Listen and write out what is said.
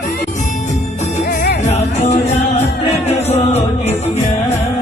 ರಾತ್ರೋರಾತ್ರಾಗ ಹೋಗಿದ್ನ್ಯಾ.